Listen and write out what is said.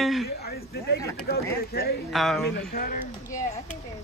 Did they get to go get a cake? I mean, a cutter? Yeah, I think they.